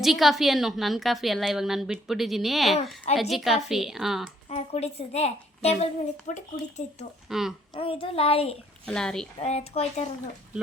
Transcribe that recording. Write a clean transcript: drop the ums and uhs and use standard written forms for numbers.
ಅಜ್ಜಿ ಕಾಫಿ ಅನ್ನು, ನನ್ನ ಕಾಫಿ ಅಲ್ಲ, ಇವಾಗ ನಾನು ಬಿಟ್ಬಿಟ್ಟಿದ್ದೀನಿ. ಅಜ್ಜಿ ಕಾಫಿ, ಹಾಂ. ಕುಡಿತದೆ, ಟೇಬಲ್ ಮೇಲೆ ಇಟ್ಬಿಟ್ಟು ಕುಡಿತಿತ್ತು. ಇದು ಲಾರಿ. ಲಾರಿ. ಎತ್ಕೊಯ್ತಾರದು.